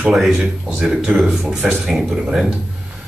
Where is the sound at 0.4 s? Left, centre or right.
Centre.